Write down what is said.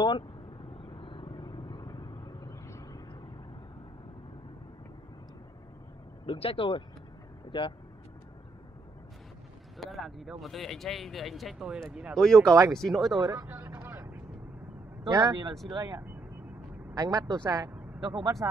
Đừng trách tôi. Được chưa? Tôi đã làm gì đâu mà anh trách tôi là như nào? Tôi yêu cầu anh phải xin lỗi tôi đấy. Tôi làm gì mà xin lỗi anh ạ? Anh bắt tôi sai. Tôi không bắt sai.